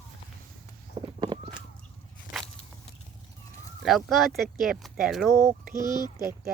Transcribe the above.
เราก็จะเก็บแต่ลูกที่แก่ๆ